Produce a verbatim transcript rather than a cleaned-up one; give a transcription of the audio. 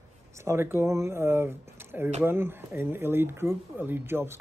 Assalamualaikum uh, everyone in Elite Group, Elite Jobs.